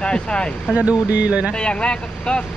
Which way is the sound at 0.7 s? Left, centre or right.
Right.